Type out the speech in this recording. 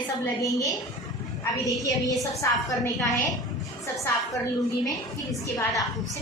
सब लगेंगे। अभी देखिए, अभी ये सब साफ करने का है, सब साफ कर लूँगी मैं, फिर इसके बाद आप लोग से।